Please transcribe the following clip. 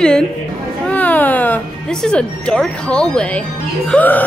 Oh, this is a dark hallway.